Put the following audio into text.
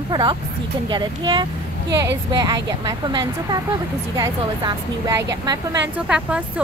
Products, you can get it here. Here is where I get my pimento pepper, because you guys always ask me where I get my pimento pepper. So